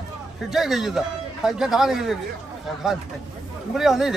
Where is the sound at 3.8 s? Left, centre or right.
Centre.